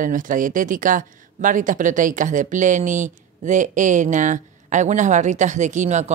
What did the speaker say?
En nuestra dietética, barritas proteicas de Pleni, de Ena, algunas barritas de quinoa.